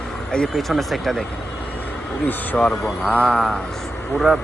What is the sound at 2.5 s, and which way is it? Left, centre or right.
Speech, left.